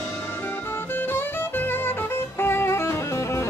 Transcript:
(no speech)